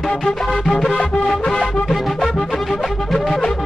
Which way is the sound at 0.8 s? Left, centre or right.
Centre.